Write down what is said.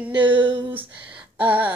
News.